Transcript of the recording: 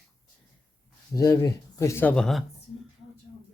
Güzel bir kış sabahı.